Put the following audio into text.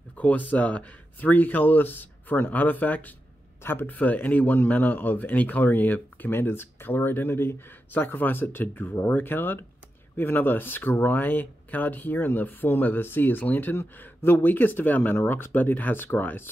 Of course, 3 colorless for an artifact. Tap it for any one mana of any color in your commander's color identity. Sacrifice it to draw a card. We have another Scry card here in the form of a Seer's Lantern. The weakest of our mana rocks, but it has Scry.